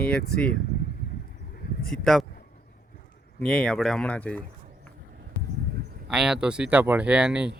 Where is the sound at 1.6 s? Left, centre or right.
Left.